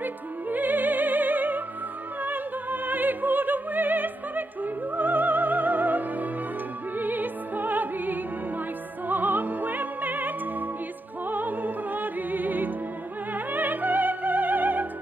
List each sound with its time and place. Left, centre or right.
0.0 s music: right
2.2 s opera: right
4.9 s music: right